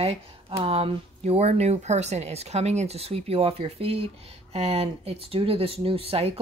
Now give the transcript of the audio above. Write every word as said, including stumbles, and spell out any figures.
Um, your new person is coming in to sweep you off your feet, and it's due to this new cycle.